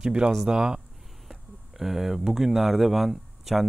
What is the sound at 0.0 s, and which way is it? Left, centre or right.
Speech, right.